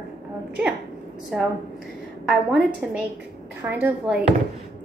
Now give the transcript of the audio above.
Of jam. So I wanted to make kind of like